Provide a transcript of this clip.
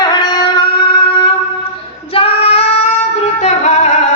जागृत व्हा.